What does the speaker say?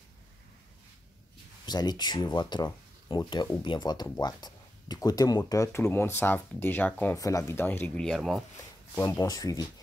Vous allez tuer votre moteur ou bien votre boîte. Du côté moteur, tout le monde sait déjà qu'on fait la vidange régulièrement pour un bon suivi.